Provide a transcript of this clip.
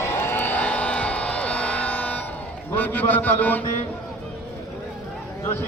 গোলকিপারের তালুবন্দি।